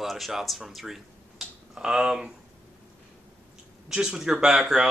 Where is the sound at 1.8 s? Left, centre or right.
Centre.